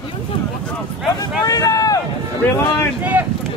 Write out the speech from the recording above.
Realign.